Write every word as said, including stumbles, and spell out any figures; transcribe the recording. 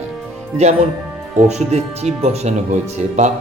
যেমন ওষুধের চিপ বসানো হয়েছে বা।